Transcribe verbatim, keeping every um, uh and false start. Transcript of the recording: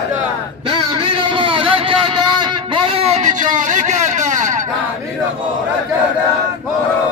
تأمین و غارت کردن، ما را بیچاره کردن. تأمین و غارت کردن، ما را.